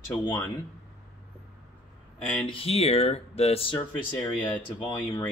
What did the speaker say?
to 1. And here, the surface area to volume